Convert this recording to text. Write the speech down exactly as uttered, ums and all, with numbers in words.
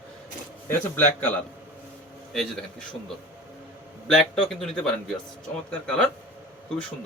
এটা হচ্ছে black colour. এই যে দেখেন কি সুন্দর, ব্ল্যাকটাও কিন্তু নিতে পারেন ভিউয়ার্স, চমৎকার কালার, খুবই সুন্দর।